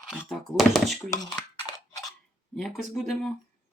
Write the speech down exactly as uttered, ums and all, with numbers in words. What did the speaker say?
Отак ложечкою. Якось будемо.